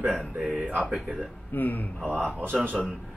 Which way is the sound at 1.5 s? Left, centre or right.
Left.